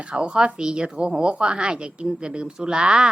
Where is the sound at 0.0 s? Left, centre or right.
Centre.